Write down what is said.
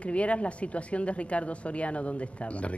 Describieras la situación de Ricardo Soriano, ¿dónde estaba?